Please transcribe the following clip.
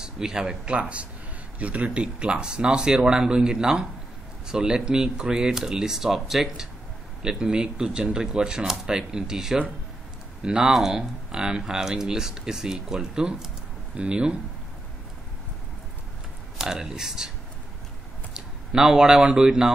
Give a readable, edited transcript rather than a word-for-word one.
We have a class, utility class. Now see here what I'm doing it now. So let me create a list object. Let me make to generic version of type integer. Now I am having list is equal to new ArrayList. Now what I want to do it now.